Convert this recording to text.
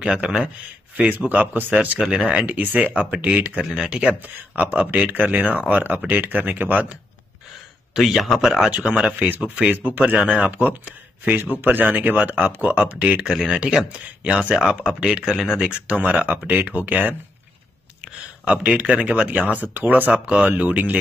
क्या करना है, फेसबुक आपको सर्च कर लेना है एंड इसे अपडेट कर लेना है, ठीक है। आप अपडेट कर लेना और अपडेट करने के बाद तो यहाँ पर आ चुका हमारा फेसबुक। फेसबुक पर जाना है आपको। फेसबुक पर जाने के बाद आपको अपडेट कर लेना है, ठीक है। यहाँ से आप अपडेट कर लेना। देख सकते हो हमारा अपडेट हो गया है। अपडेट करने के बाद यहाँ से थोड़ा सा आपका लोडिंग।